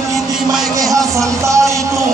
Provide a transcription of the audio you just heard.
کیتی، میں کہیا 47 توں۔